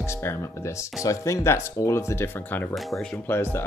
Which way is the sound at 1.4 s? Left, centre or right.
Left.